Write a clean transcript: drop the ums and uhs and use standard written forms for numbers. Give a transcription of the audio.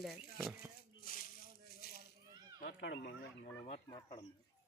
మాట్లాడమ్మా, నాలుగు మాట మాట్లాడమ్మా.